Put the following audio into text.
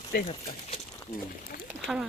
떼셨다. 하나.